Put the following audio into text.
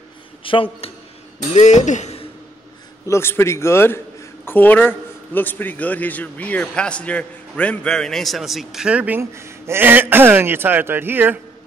Trunk lid looks pretty good. Quarter looks pretty good. Here's your rear passenger rim, very nice. I don't see curbing. And your tire right here.